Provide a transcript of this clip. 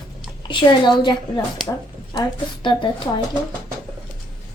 Şöyle olacak birazdan. Arkası da detaylı.